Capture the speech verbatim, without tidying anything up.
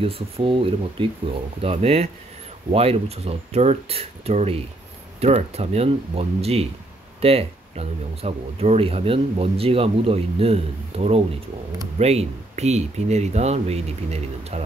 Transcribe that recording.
Useful 이런 것도 있고요. 그 다음에 y를 붙여서 dirt, dirty. Dirt 하면 먼지, 때 라는 명사고 dirty 하면 먼지가 묻어있는 더러운이죠. Rain, 비, 비 내리다, rain이 비 내리는 잘.